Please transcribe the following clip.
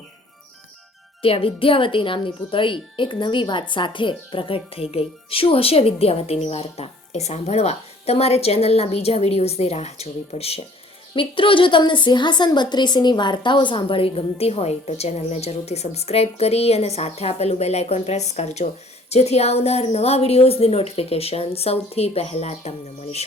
ત્યાં વિદ્યાવતી નામની પૂતળી એક નવી વાત સાથે પ્રગટ થઈ ગઈ. શું હશે વિદ્યાવતીની વાર્તા, એ સાંભળવા તમારે ચેનલના બીજા વિડીયોઝની રાહ જોવી પડશે. મિત્રો, જો તમને સિંહાસન બત્રીસીની વાર્તાઓ સાંભળવી ગમતી હોય તો ચેનલને જરૂરથી સબસ્ક્રાઇબ કરી અને સાથે આપેલું bell icon press કરજો, જેથી આવનાર નવા વિડીયોઝની નોટિફિકેશન સૌથી પહેલાં તમને મળી શકે.